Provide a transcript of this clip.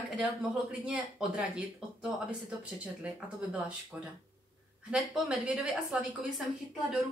Adult mohlo klidně odradit od toho, aby si to přečetli, a to by byla škoda. Hned po Medvědovi a Slavíkovi jsem chytla do